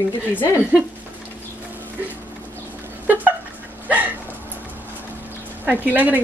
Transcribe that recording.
Get these in. Aquí le agregué.